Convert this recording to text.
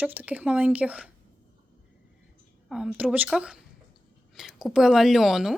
В таких маленьких трубочках. Купила льону.